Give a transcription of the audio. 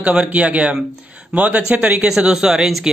Cover किया गया है। बहुत अच्छे तरीके से दोस्तों अरेंज किया।